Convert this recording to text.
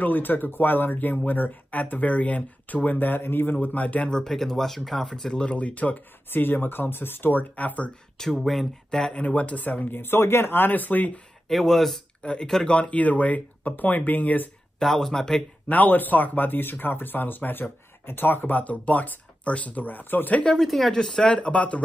Literally took a Kawhi Leonard game winner at the very end to win that. And even with my Denver pick in the Western Conference, it literally took CJ McCollum's historic effort to win that, and it went to 7 games. So again, honestly, it could have gone either way, but point being is that was my pick. Now let's talk about the Eastern Conference Finals matchup and talk about the Bucks versus the Raptors. So take everything I just said about the